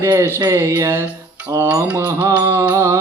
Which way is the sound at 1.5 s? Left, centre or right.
Right.